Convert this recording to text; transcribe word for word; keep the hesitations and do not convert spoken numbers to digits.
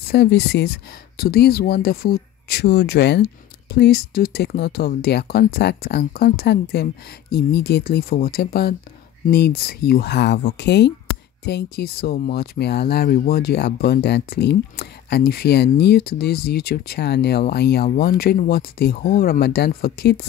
Services to these wonderful children, please do take note of their contact and contact them immediately for whatever needs you have, okay? Thank you so much. May Allah reward you abundantly. And if you are new to this YouTube channel and you are wondering what the whole Ramadan for Kids.